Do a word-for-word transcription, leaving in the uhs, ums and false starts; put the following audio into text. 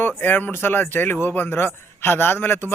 ಎರಡು ಮೂರು ಸಲ ಜೈಲಿಗೆ ಹೋಗಿ ಬಂದರು. ಅದಾದ್ಮೇಲೆ ತುಂಬ.